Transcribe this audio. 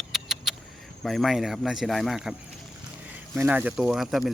ใบไหม้นะครับ น่าเสียดายมากครับ ไม่น่าจะโตครับถ้าเป็น